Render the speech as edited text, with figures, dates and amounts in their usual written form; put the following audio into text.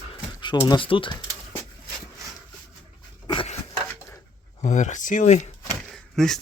Що у нас тут? Верх цілий, низ.